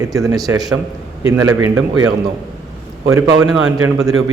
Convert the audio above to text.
എത്തിയതിനു ശേഷം ഇന്നലെ വീണ്ടും ഉയർന്നു. ഒരു പവന് 480 രൂപ.